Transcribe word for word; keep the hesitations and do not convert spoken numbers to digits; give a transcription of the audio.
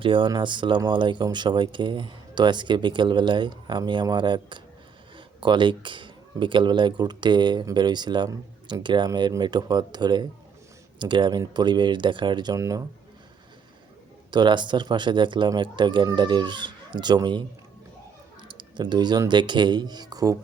প্রিয়ন, আসসালামু আলাইকুম সবাইকে। তো আজকে বিকেলবেলায় আমি আমার এক কলিগ বিকেলবেলায় ঘুরতে বেরোইছিলাম গ্রামের মেঠো পথ ধরে গ্রামীণ পরিবেশ দেখার জন্য। তো রাস্তার পাশে দেখলাম একটা গ্যান্ডারির জমি। তো দুইজন দেখেই খুব।